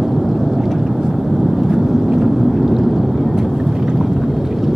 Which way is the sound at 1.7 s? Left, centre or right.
Centre.